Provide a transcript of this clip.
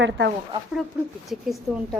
పెడతావు, అప్పుడప్పుడు పిచ్చెక్కిస్తూ ఉంటావు.